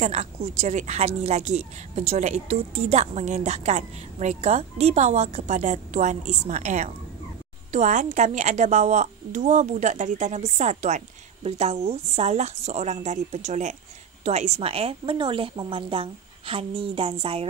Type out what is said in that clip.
Aku, jerit Hani lagi. Pencolek itu tidak mengendahkan. Mereka dibawa kepada Tuan Ismail. Tuan, kami ada bawa dua budak dari Tanah Besar, Tuan, beritahu salah seorang dari pencolek. Tuan Ismail menoleh memandang Hani dan Zaira.